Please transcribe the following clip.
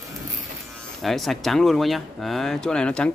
Đấy, sạch trắng luôn các bác nhá. Đấy, chỗ này nó trắng.